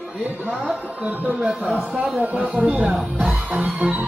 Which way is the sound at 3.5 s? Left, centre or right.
Right.